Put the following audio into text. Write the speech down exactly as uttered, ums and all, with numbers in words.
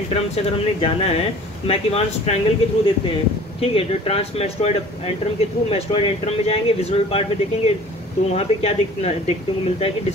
Antrum से अगर हमने जाना है, मैकिवान्स ट्रायंगल के थ्रू देते हैं, ठीक है। जो trans mastoid antrum के through mastoid antrum में जाएंगे, विजुअल पार्ट में देखेंगे तो वहाँ पे क्या देखना देखने को मिलता है कि।